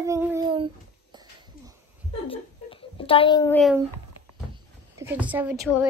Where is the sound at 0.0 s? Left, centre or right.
Centre.